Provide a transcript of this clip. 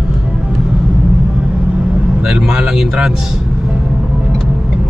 Dahil mahal ang entrance.